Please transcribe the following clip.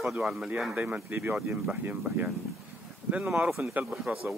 الفاضي وعلى المليان دايما تلاقيه بيقعد ينبح ينبح يعني، لأنه معروف ان كلب حراسة.